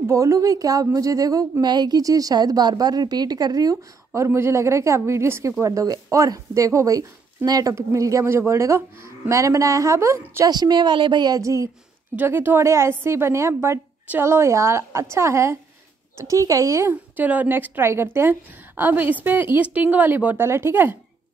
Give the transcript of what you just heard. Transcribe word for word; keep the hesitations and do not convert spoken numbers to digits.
बोलूँ भी क्या, मुझे देखो मैं एक ही चीज़ शायद बार बार रिपीट कर रही हूँ और मुझे लग रहा है कि आप वीडियो स्किप कर दोगे। और देखो भाई नया टॉपिक मिल गया मुझे बोलने को। मैंने बनाया है अब चश्मे वाले भैया जी, जो कि थोड़े ऐसे ही बने हैं, बट चलो यार अच्छा है तो ठीक है ये। चलो नेक्स्ट ट्राई करते हैं। अब इस पर ये स्टिंग वाली बोतल है, ठीक है।